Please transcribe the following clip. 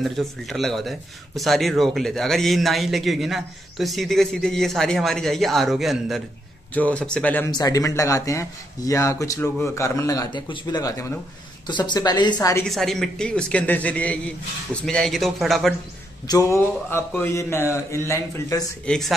अंदर जो फिल्टर लगा होता है वो सारी रोक लेता है। अगर ये ना ही लगी होगी ना तो सीधे के सीधे ये सारी हमारी जाएगी आरओ के अंदर। जो सबसे पहले हम सेडिमेंट लगाते हैं या कुछ लोग कार्बन लगाते हैं, कुछ भी लगाते हैं मतलब, तो सबसे पहले ये सारी की सारी मिट्टी उसके अंदर चली जाएगी, उसमें जाएगी तो फटाफट जो आपको ये इनलाइन फिल्टर्स एक साथ।